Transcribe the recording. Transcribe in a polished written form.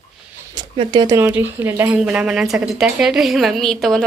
ಮತ್ತು ಇವತ್ತು ನೋಡ್ರಿ, ಇಲ್ಲೆಲ್ಲ ಹೆಂಗೆ ಬಣ ಬಣ ಅನ್ಸಕತ್ತೈತೆ. ಯಾಕೆ ಹೇಳ್ರಿ, ಮಮ್ಮಿ ತೊಗೊಂಡು.